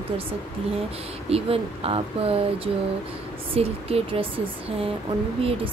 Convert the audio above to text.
कर सकती हैं। इवन आप जो सिल्क के ड्रेसेस हैं उनमें भी ये।